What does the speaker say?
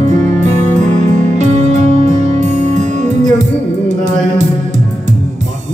Những ngày.